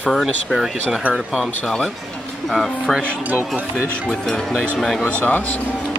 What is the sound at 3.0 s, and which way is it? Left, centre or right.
Speech, right.